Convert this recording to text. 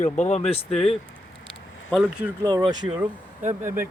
Baba mesleği balıkçılıkla uğraşıyorum. Hem emek.